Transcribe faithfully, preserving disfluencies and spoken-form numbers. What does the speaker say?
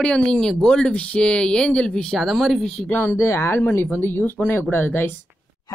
வந்து நீங்கள் gold fish, angel fish, அதை மாதிரி ஃபிஷ்ஷுக்கெலாம் வந்து ஆல்மண்ட் லீஃப் வந்து யூஸ் பண்ணவே கூடாது கைஸ்.